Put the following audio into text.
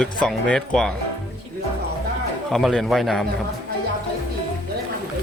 ลึก2 เมตรกว่า เขามาเรียนว่ายน้ำนะครับ